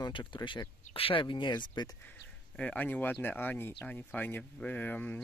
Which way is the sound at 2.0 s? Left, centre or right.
Left.